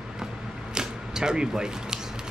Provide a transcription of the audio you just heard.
Cherry Bites.